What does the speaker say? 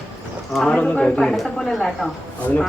ആഹാരമൊന്നും കഴിക്കുന്നില്ല. പണ്ടത്തെ പോലെ അല്ല കേട്ടോ. അതിന്.